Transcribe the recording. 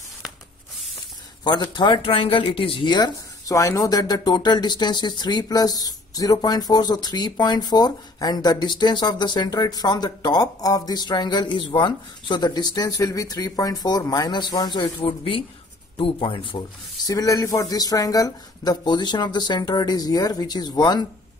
For the third triangle, it is here. So I know that the total distance is 3 plus 0.4, so 3.4, and the distance of the centroid from the top of this triangle is 1, so the distance will be 3.4 minus 1, so it would be 2.4. Similarly, for this triangle, the position of the centroid is here, which is 1.